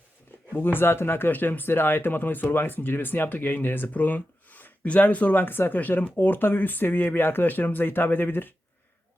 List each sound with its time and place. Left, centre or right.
0.5 s speech: left